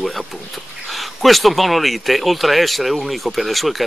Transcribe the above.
Appunto. Questo monolite, oltre a essere unico per le sue